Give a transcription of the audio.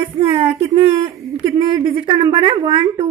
कितने कितने डिजिट का नंबर है? 1 2।